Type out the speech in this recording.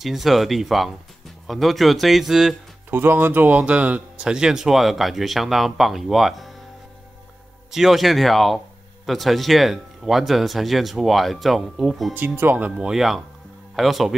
金色的地方，我都觉得这一只涂装跟做工真的呈现出来的感觉相当棒以外，肌肉线条的呈现完整的呈现出来，这种乌普精壮的模样，还有手臂。